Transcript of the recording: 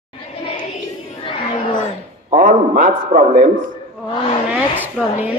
My boy. On maths problems. On maths problems.